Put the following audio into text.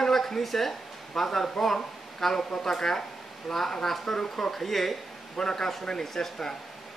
Manglak hinwi se bazar bon, kalo potaka, rasta rokho khaiwi bono kasunani chesta.